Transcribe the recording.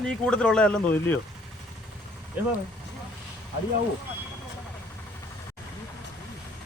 ഈ കൂട്ടത്തിലുള്ളതെല്ലാം തോന്നില്ലയോ? എന്താണ് അടിയാവോ?